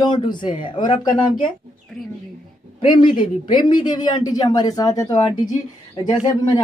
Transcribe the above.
जोंटू से है। और आपका नाम क्या है? प्रेमी देवी। प्रेमी देवी। प्रेमी देवी आंटी जी हमारे साथ है। तो आंटी जी, जैसे अभी मैंने